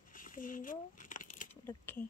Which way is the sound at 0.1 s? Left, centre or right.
Centre.